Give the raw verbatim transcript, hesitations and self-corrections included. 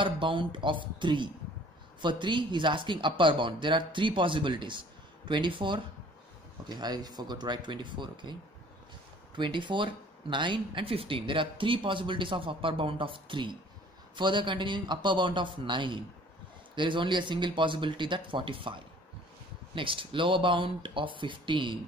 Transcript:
Bound of three. For three, he's asking upper bound. There are three possibilities. twenty-four, okay, I forgot to write twenty-four, okay. twenty-four, nine and fifteen. There are three possibilities of upper bound of three. Further continuing, upper bound of nine. There is only a single possibility, that forty-five. Next, lower bound of fifteen.